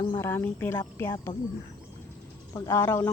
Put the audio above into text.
Maraming tilapia pag araw ng.